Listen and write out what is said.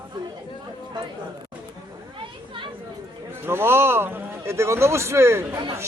নম এতে গন্ধ পুষ্পে।